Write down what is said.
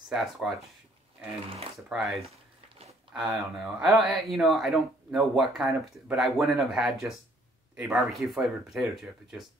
Sasquatch and Surprise. I don't know. I don't know what kind of, but I wouldn't have had just a barbecue flavored potato chip. It just